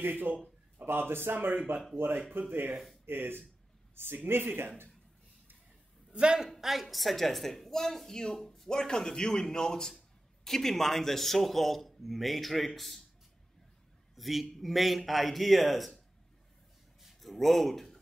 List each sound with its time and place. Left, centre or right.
0.0 s speech: right
0.8 s speech: right
2.0 s speech: right
3.1 s speech: right
3.9 s a man's voice: right
6.1 s a man's voice: right
6.6 s a man's voice: centre
8.4 s a sound: centre
8.6 s a man's voice: centre
14.1 s a man's voice: centre
17.0 s a sound: centre